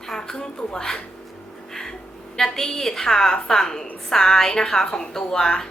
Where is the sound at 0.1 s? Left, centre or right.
Centre.